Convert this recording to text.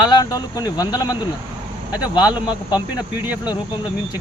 అలాంటి వాళ్ళు కొన్ని వందల మంది ఉన్నారు. అయితే వాళ్ళు మాకు పంపిన పీడిఎఫ్ల రూపంలో మేము చెక్